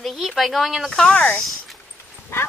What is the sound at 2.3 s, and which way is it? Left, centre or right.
Clip-clop, left.